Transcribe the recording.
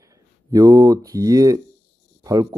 요 뒤에.